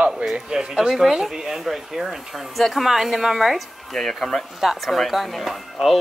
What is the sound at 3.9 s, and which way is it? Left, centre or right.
Speech, centre.